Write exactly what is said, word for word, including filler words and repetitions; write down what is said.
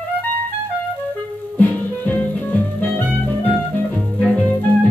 (no speech)